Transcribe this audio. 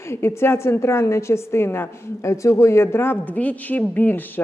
І ця центральна частина цього ядра вдвічі більша.